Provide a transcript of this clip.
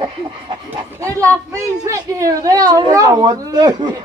They laugh me sitting here, they are wrong. What to do.